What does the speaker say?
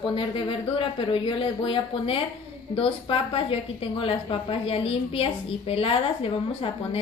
Poner de verdura, pero yo les voy a poner dos papas. Yo aquí tengo las papas ya limpias y peladas. Le vamos a poner.